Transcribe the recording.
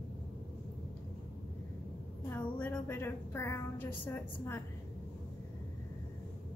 And a little bit of brown just so it's not